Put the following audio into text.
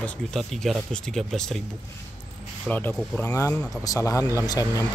11.313.000. Kalau ada kekurangan atau kesalahan dalam saya menyampaikan.